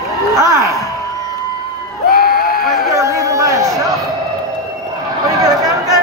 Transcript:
Hi. Are you gonna leave him by himself? Are you gonna go?